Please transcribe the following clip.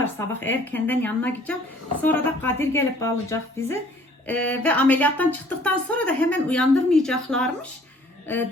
Sabah erkenden yanına gideceğim. Sonra da Kadir gelip alacak bizi. Ve ameliyattan çıktıktan sonra da hemen uyandırmayacaklarmış.